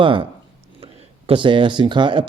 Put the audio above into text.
ว่ากระแสสินค้า